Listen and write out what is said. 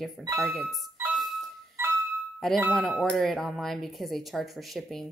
Different Targets. I didn't want to order it online because they charge for shipping.